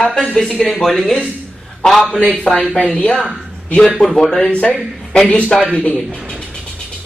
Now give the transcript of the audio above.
Happens basically in boiling is, आपने एक frying pan लिया, you have put water inside and you start heating it.